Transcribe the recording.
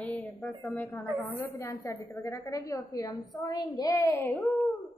बस हमें खाना खाएंगे, फिर प्रियांशी एडिट वगैरह करेगी और फिर हम सोएंगे।